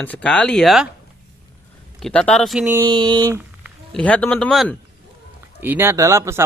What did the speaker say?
Sekali ya. Kita taruh sini. Lihat teman-teman. Ini adalah pesawat.